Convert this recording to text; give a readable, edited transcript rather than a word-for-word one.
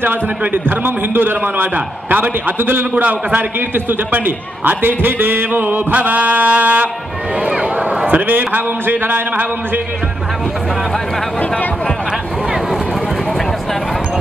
ధర్మం హిందూ ధర్మం అన్నమాట. కాబట్టి అతిథులను కూడా ఒకసారి కీర్తిస్తూ చెప్పండి, అతిథి దేవో భవ. సర్వే ఓం శ్రీధరాయ నమః, ఓం శ్రీకృష్ణాయ నమః, ఓం పద్మనాభాయ నమః, ఓం దామోదరాయ నమః, సంకర్షణాయ నమః.